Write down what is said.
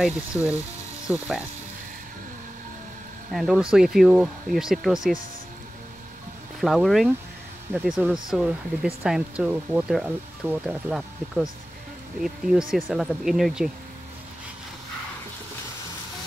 The soil so fast. And also, if your citrus is flowering, that is also the best time to water a lot, because it uses a lot of energy.